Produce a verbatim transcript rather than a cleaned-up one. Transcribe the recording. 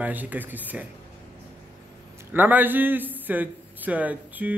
Magie, qu'est-ce que c'est? La magie, c'est tu.